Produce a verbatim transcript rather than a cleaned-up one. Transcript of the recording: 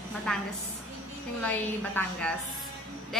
Batangas. Tingloy, Batangas.